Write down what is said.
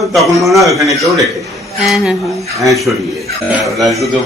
তখন মনে হয় ওখানে কেউ রেখেছে। হ্যাঁ হ্যাঁ হ্যাঁ। হ্যাঁ, সরিয়ে লালটু তো।